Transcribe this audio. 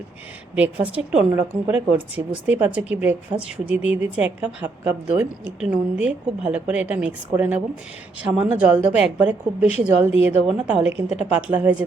ব্রেকফাস্টটা একটু অন্যরকম করে করছি, বুঝতেই পারছো কি ব্রেকফাস্ট। সুজি দিয়ে দিচ্ছি 1 cup, half cup দই, একটু নুন দিয়ে খুব ভালো করে এটা মিক্স করে নেব। সামান্য জল দেবো, একবারে খুব বেশি জল দিয়ে দেবো না, তাহলে কিন্তু এটা পাতলা হয়ে যেতে।